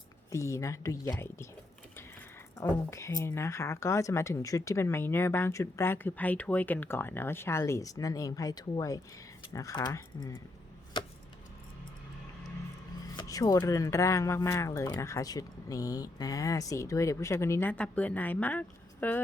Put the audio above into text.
ดีนะ ดูใหญ่ดี โอเคนะคะ ก็จะมาถึงชุดที่เป็น minor บ้างชุดแรกคือไพ่ถ้วยกันก่อนเนาะ Chalice นั่นเองไพ่ถ้วย นะคะ โชว์เรือนร่างมาก ๆ เลยนะคะ ชุดนี้นะสี่ถ้วยเด็กผู้ชายคนนี้หน้าตาเปื้อนนายมากเล